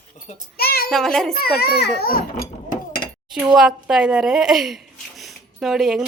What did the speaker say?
ನಮ್ಮ ಮನೆ ರಿಸ್ಕ್ ಕೊಟ್ಟರು. ಇದು ಶೂ ಹಾಕ್ತಾ ಇದ್ದಾರೆ ನೋಡಿ ಹೆಂಗ್.